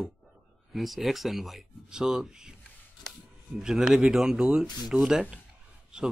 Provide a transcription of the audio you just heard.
Means x and y. So generally we don't do that. So